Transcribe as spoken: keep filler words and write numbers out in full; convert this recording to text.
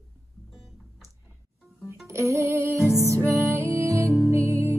It's raining.